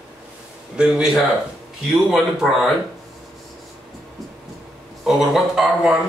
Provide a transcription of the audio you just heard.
Then we have Q1 prime over what R1?